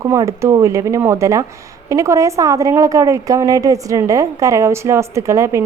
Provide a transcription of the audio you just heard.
മടുത്തു പോവില്ല. പിന്നെ മുതല, പിന്നെ കുറേ സാധനങ്ങളൊക്കെ അവിടെ വിൽക്കാനായിട്ട് വെച്ചിട്ടുണ്ട്, കരകൗശല വസ്തുക്കൾ. പിന്നെ.